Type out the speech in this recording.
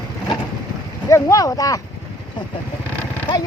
เลี้ยงงัวบ่ตา ใครอย